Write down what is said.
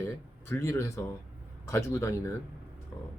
분리를 해서 가지고 다니는.